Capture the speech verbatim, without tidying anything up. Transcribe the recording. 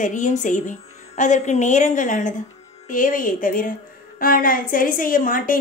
சரியும் செய்வேன். அதற்கு நேரங்களானது தேவையை தவிர. ஆனால் சரி செய்ய மாட்டேன்.